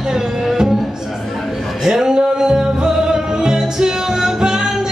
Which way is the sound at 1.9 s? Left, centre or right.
Centre.